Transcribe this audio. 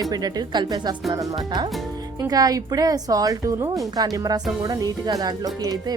అయిపోయేటట్టు కలిపేసేస్తున్నాను అనమాట. ఇంకా ఇప్పుడే సాల్టును ఇంకా నిమ్మరసం కూడా నీట్గా దాంట్లోకి అయితే